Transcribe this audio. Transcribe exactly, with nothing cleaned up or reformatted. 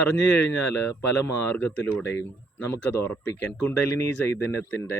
അറിഞ്ഞു കഴിഞ്ഞാൽ പല മാർഗത്തിലൂടെയും നമുക്കത് ഉറപ്പിക്കാൻ കുണ്ടലിനി ചൈതന്യത്തിന്റെ.